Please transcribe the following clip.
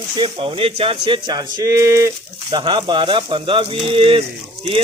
300, 375, 400, 10, 12, 15, 20, 30.